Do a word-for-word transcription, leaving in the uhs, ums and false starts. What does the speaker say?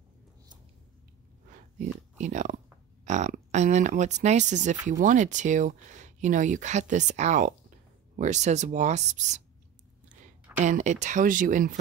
You, you know, um, and then what's nice is if you wanted to, you know, you cut this out where it says wasps, and it tells you information.